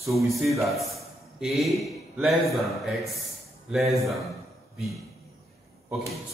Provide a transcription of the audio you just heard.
So we say that A less than X less than B. Okay.